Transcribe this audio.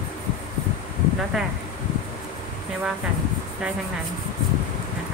แล้วแต่ ไม่ว่ากันได้ทั้งนั้น นะคะ